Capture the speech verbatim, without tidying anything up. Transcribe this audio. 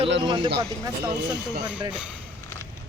Room வந்து பார்த்தீங்கன்னா thousand two hundred.